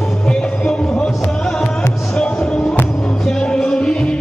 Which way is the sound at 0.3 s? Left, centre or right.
Centre.